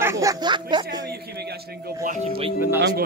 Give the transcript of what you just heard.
Please tell me you can make that screen go black and white when that's.